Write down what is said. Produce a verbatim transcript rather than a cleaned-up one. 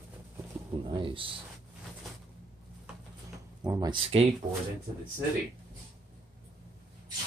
Ooh, nice. Or my skateboard into the city.